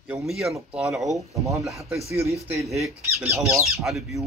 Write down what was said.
يوميا بطالعه، تمام، لحتى يصير يفتل هيك بالهواء على البيوت.